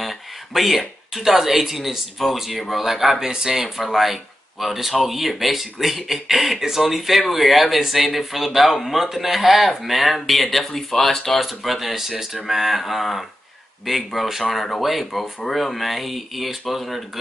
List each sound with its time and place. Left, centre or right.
0.0 s speech: centre
11.3 s speech: centre